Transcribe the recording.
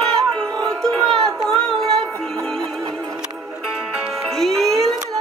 Pour toi dans la vie. Il